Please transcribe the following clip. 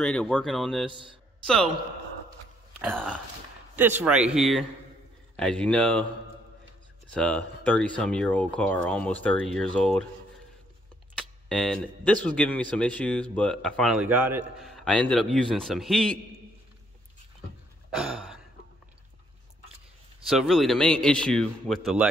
Working on this. So this right here, as you know, it's a 30-some year old car, almost 30 years old. And this was giving me some issues, but I finally got it. I ended up using some heat. So really the main issue with the